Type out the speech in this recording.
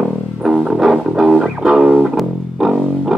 (no speech)